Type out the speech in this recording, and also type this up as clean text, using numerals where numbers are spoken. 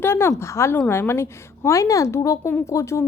না ভালো নয়, মানে হয় না দুরকম কচু।